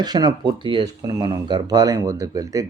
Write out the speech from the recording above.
ప్రదక్షిణ పూర్తి చేసుకుని మనం గర్భాలయం వద్దకు వెళ్తే.